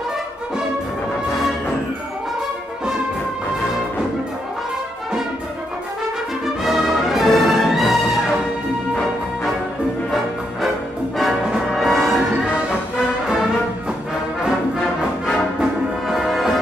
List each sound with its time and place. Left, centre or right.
6.6 s music: centre
11.1 s music: centre
14.8 s music: centre
15.6 s music: centre